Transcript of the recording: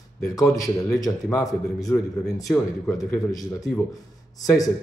Del codice della legge antimafia e delle misure di prevenzione di cui al decreto legislativo 6 settembre.